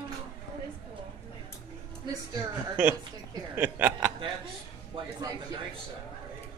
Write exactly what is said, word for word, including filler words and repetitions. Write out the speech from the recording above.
That is cool. Mister Artistic here. That's why you brought the knife set, right?